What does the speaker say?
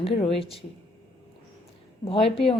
রয়েছি। ভয় পেও।